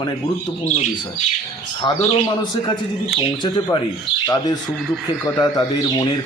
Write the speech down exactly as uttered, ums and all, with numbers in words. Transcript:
মানে গুরুত্বপূর্ণ বিষয়। সাধারণ মানুষের কাছে যদি পৌঁছাতে পারি, তাদের সুখ দুঃখের কথা, তাদের মনের।